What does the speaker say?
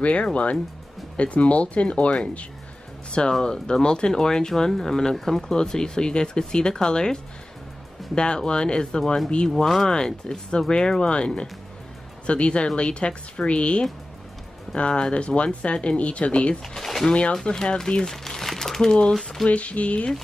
Rare one, it's molten orange. So the molten orange one, I'm gonna come closer so you guys can see the colors. That one is the one we want. It's the rare one. So these are latex free. There's one set in each of these. And we also have these cool squishies.